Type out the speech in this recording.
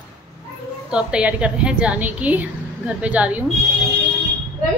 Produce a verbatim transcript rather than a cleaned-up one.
तो अब तैयारी कर रहे हैं जाने की, घर पे जा रही हूँ।